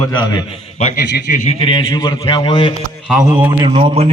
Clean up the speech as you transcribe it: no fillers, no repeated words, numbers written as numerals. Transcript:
મજા આવે. બાકી 70 70 80 વર્ષ થયા હોય, હાહુ અમને ન બને.